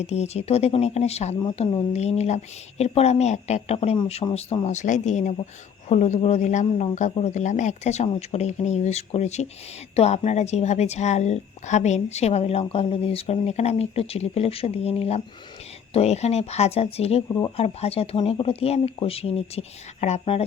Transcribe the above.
দিয়েছি। তো দেখুন, এখানে স্বাদ মতো নুন দিয়ে নিলাম। এরপর আমি একটা একটা করে সমস্ত মশলাই দিয়ে নেব। হলুদ গুঁড়ো দিলাম, লঙ্কা গুঁড়ো দিলাম, 1 চা চামচ করে এখানে ইউজ করেছি। তো আপনারা যেভাবে ঝাল খাবেন সেভাবে লঙ্কা হলুদ ইউজ করবেন। এখানে আমি একটু চিলি ফ্লেক্সও দিয়ে নিলাম। তো এখানে ভাজা জিরে গুঁড়ো আর ভাজা ধনে গুঁড়ো দিয়ে আমি কষিয়ে নিচ্ছি। আর আপনারা